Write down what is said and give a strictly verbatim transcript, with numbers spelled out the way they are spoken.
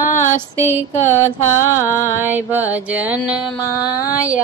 આસ્તિક થાય ભજન.